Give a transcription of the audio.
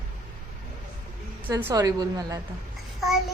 चल, सॉरी बोल मला आता.